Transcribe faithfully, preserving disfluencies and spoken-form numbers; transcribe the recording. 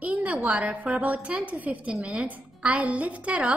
In the water for about ten to fifteen minutes, I lift it up.